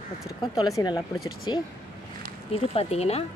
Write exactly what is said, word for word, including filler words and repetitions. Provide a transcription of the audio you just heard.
வச்சுருக்கோம். துளசி நல்லா பிடிச்சிருச்சு. இது பார்த்திங்கன்னா.